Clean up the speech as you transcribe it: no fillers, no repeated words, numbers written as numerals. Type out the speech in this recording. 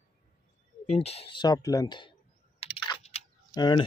inch shaft length and.